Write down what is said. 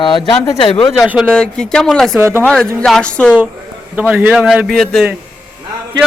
জানতে চাইবো যে আসলে কি কেমন লাগছে ভাই তোমার, তুমি যে আসছো তোমার হীরা ভাইয়ের বিয়েতে, কি?